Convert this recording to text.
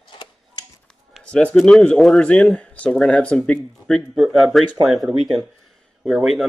So that's good news. Orders in. So we're going to have some big, big breaks planned for the weekend. We are waiting on